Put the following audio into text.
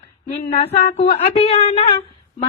ನಿನ್ನ ಸಾಕುವ ಅಭಿಯಾನ.